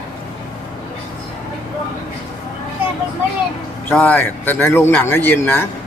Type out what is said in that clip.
แต่มันไม่เย็น ใช่ แต่ในโรงหนังก็เย็นนะ